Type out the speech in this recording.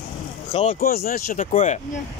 Холокост, знаешь, что такое? Нет.